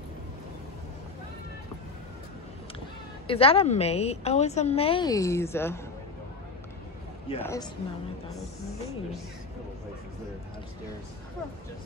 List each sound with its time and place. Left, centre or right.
3.3 s a woman's voice: centre
7.2 s a woman's voice: centre